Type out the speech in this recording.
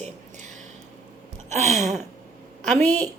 আমি।